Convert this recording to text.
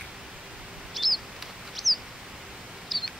(no speech)